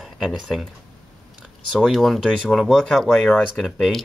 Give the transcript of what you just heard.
anything. So what you want to do is you want to work out where your eye's going to be.